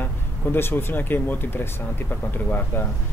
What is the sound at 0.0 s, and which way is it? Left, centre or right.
Speech, left.